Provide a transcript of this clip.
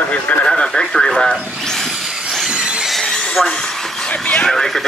He's going to have a victory lap. 1. So he could